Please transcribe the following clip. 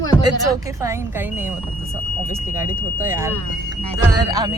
It's okay, fine, काही नाही होत तसं. ऑब्व्हियसली गाडीत होतं यार. तर आम्ही.